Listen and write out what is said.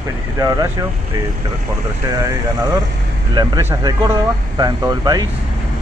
Felicitar a Horacio por tercera vez ganador. La empresa es de Córdoba, está en todo el país.